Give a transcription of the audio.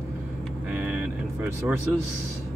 And info sources.